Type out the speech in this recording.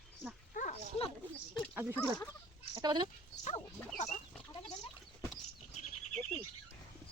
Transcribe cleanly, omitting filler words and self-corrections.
না। আজ বৃহস্পতিবার। একটা বাজে না?